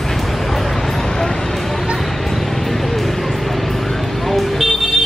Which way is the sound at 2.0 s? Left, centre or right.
Centre.